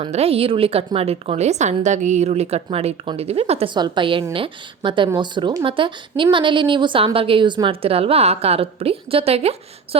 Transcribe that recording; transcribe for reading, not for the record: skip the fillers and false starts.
ಅಂದರೆ ಈರುಳ್ಳಿ ಕಟ್ ಮಾಡಿ ಇಟ್ಕೊಳ್ಳಿ, ಸಣ್ಣದಾಗಿ ಈರುಳ್ಳಿ ಕಟ್ ಮಾಡಿ ಇಟ್ಕೊಂಡಿದ್ದೀವಿ. ಮತ್ತು ಸ್ವಲ್ಪ ಎಣ್ಣೆ, ಮತ್ತು ಮೊಸರು, ಮತ್ತು ನಿಮ್ಮ ಮನೇಲಿ ನೀವು ಸಾಂಬಾರಿಗೆ ಯೂಸ್ ಮಾಡ್ತೀರಲ್ವ ಆ ಖಾರದ ಪುಡಿ ಜೊತೆಗೆ.